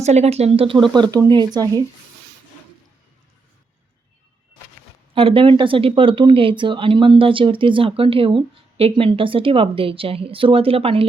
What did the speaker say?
मसाले घातल्यानंतर थोडं परतून घ्यायचं आहे. अर्ध्या मिनिटासाठी परतून घ्यायचं आणि मंद आचेवरती झाकण ठेवून 1 मिनिटासाठी वाफ द्यायची आहे. सुरुवातीला पाणी.